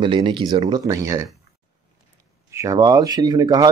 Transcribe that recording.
में लेने की ज़रूरत नहीं है। शहबाज शरीफ ने कहा।